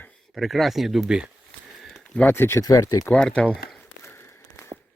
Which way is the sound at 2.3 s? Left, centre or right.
Left.